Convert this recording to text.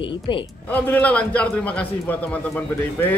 Alhamdulillah lancar, terima kasih buat teman-teman PDIP.